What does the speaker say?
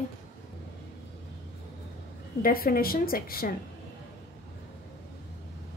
Definition section.